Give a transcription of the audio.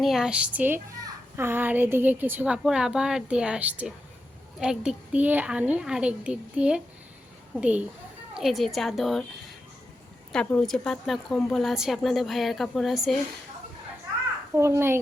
নিয়ে আসছি, আর এদিকে কিছু কাপড় আবার দিয়ে আসছি। একদিক দিয়ে আনি আর একদিক দিয়ে দিই। এই যে চাদর, তারপর ওই যে পাতলা কম্বল আছে, আপনাদের ভাইয়ার কাপড় আছে, ওড়না।